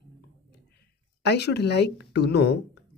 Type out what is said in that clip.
I should like to know.